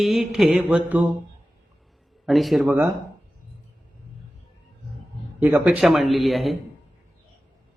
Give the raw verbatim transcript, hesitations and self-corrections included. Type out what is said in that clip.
ठेवतो. आणि शेर बघा, एक अपेक्षा मांडलेली आहे.